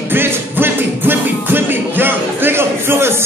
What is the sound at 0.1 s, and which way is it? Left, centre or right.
Music, right.